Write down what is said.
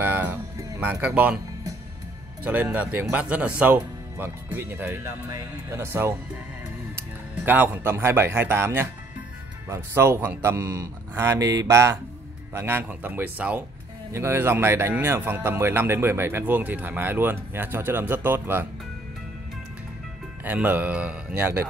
Màng carbon cho nên là tiếng bass rất là sâu. Vâng, quý vị nhìn thấy rất là sâu. Cao khoảng tầm 27 28 nhá. Vâng, sâu khoảng tầm 23 và ngang khoảng tầm 16. Những cái dòng này đánh khoảng tầm 15 đến 17 mét vuông thì thoải mái luôn nha, cho chất âm rất tốt. Vâng. Em mở nhạc để.